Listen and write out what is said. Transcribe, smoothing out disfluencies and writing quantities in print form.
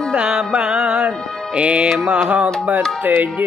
जिंदाबाद, ए मोहब्बत।